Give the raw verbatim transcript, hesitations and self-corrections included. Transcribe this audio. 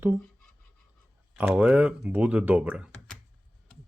Але буде добре.